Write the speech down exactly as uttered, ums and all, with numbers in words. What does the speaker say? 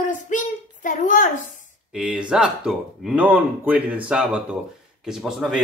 Eurospin Star Wars. Esatto, non quelli del sabato che si possono avere.